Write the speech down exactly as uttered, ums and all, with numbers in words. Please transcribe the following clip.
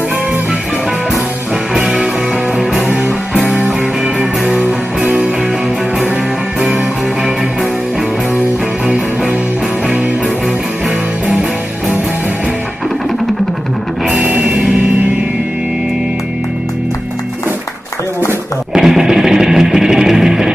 Abbiamo detto.